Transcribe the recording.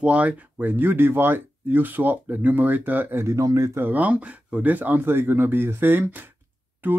Why when you divide, you swap the numerator and denominator around. So this answer is going to be the same. 2